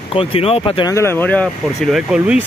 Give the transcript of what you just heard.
Continuamos patroneando la memoria por Siloé con Luis.